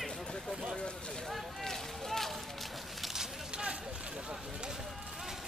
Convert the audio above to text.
No sé cómo lo iban a hacer.